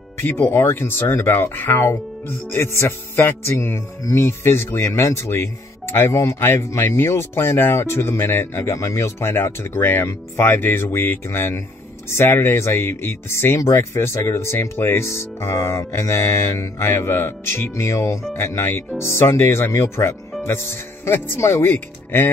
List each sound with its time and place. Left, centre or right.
0.2 s speech: left
13.6 s speech: left